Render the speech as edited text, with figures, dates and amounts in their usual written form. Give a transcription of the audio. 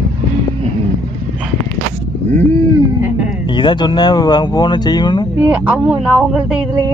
நீ தான் சொன்ன போகணும் செய்யணும்னு. அம்மு, நான் உங்கள்ட்ட இதுல.